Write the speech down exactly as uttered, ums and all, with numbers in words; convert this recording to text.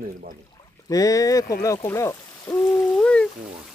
นี่ครบแล้วครบแล้วอุ้ย